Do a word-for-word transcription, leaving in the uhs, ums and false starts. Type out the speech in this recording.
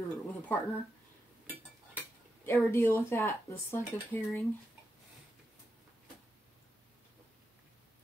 With a partner. Ever deal with that, the selective hearing?